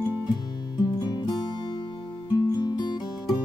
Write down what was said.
(no speech)